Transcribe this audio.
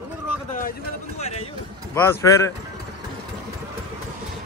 बस फिर।